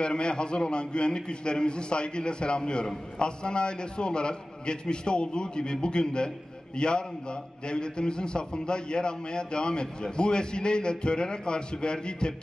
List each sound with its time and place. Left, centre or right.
0.0 s a man's voice: left